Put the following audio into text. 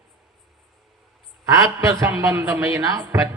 ఆత్మ సంబంధమైన.